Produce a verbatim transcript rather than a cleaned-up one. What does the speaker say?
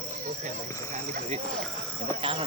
এটা কারণ।